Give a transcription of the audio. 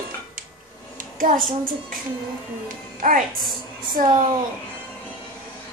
Gosh, don't connect me. Alright, so.